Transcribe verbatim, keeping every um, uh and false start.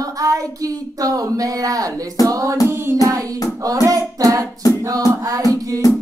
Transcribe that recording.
愛き止められそうにない。俺たちの愛。